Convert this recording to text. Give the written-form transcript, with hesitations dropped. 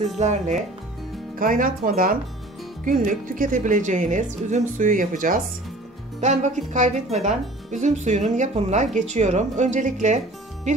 Sizlerle kaynatmadan günlük tüketebileceğiniz üzüm suyu yapacağız. Ben vakit kaybetmeden üzüm suyunun yapımına geçiyorum. Öncelikle bir